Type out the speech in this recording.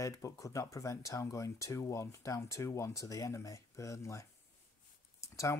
But could not prevent Town going 2-1 down 2-1 to the enemy, Burnley. Town.